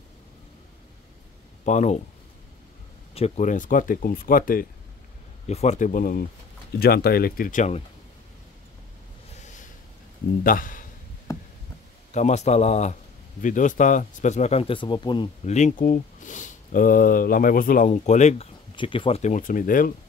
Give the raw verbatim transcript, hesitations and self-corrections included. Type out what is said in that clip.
Panou. Ce curent scoate, cum scoate. E foarte bun în geanta electricianului. Da. Cam asta la video ăsta. Sper să-mi aminte să vă pun link-ul. Uh, l-am mai văzut la un coleg, ce că e foarte mulțumit de el.